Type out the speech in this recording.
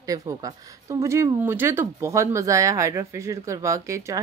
होगा। तो मुझे तो बहुत मज़ा आया हाइड्रा फेशियल करवा के। चाहे।